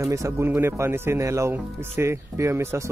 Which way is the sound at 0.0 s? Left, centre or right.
Right.